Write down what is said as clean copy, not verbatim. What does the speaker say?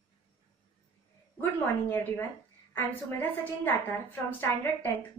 Good morning everyone. I am Sumedha Sachin Datar from Standard 10th,